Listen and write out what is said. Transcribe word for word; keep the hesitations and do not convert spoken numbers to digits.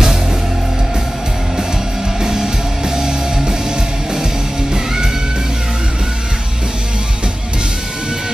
(no speech)